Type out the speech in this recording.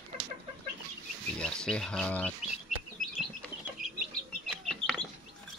Biar sehat.